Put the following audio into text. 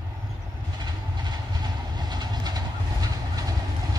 (no speech)